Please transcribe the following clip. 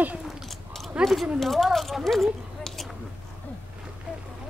ང་དེ་ཚོ་མི་འདུག་